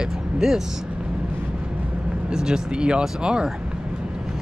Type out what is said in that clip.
This is just the EOS R.